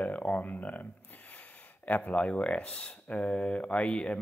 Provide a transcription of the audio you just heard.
On Apple iOS. I am